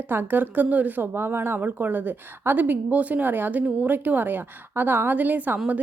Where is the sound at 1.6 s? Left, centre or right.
Right.